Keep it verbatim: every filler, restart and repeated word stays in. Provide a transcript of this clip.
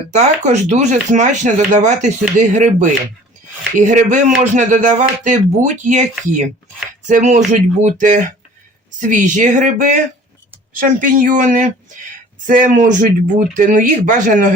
Також дуже смачно додавати сюди гриби. І гриби можна додавати будь-які. Це можуть бути свіжі гриби, шампіньйони. Це можуть бути, ну, їх бажано.